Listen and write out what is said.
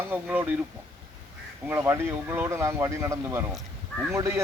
உங்களோடு இருப்போம். உங்களோடு நாங்கள் வழி நடந்து வருவோம். உங்களுடைய.